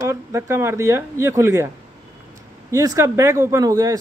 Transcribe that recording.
और धक्का मार दिया, ये खुल गया, ये इसका बैक ओपन हो गया।